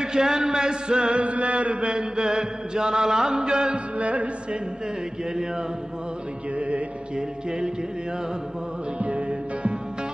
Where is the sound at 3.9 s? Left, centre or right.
Right.